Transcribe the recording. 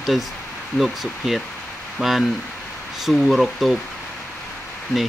ទៅលោកសុភាតបានសួររកតូបនេះ។